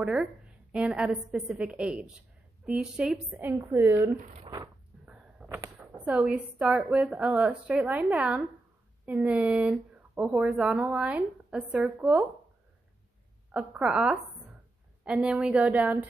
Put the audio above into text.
Order and at a specific age. These shapes include, so we start with a straight line down, and then a horizontal line, a circle, a cross, and then we go down.